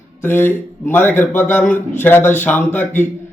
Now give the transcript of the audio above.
تے مہاراج کرپا کرن، شاید اج شام تک ہی۔